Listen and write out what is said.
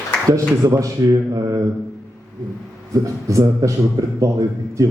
Вдячний за те, що ви придбали ті.